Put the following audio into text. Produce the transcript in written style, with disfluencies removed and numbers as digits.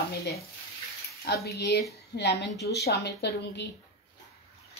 शामिल है। अब ये लेमन जूस शामिल करूँगी।